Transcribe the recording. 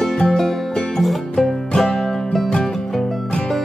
(no speech)